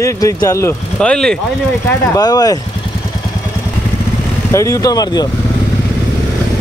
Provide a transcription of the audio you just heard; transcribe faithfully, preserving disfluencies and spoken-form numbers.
ଠିକ ଠିକ, ଚାଲୁ, ରହିଲି, ବାଏ ବାଏ। ଏଇଠି ୟୁଟର୍ନ ମାରିଦିଅ।